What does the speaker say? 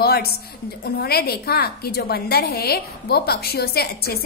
Birds. उन्होंने देखा कि जो बंदर है वो पक्षियों से अच्छे से।